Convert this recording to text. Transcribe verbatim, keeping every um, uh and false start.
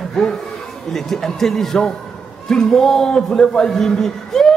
Beau, il était intelligent. Tout le monde voulait voir Yimbi.